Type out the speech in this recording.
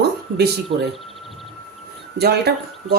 বেশি করে। জলটা।